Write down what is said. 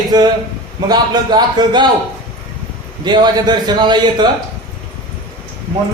यायचं. मग आपलं अख्खं गाव देवाच्या दर्शनाला येतं. म्हणून.